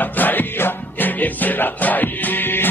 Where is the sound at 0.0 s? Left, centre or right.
Left.